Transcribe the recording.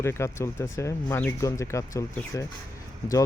কাজ চলতেছে, মানিকগঞ্জে কাজ চলতেছে।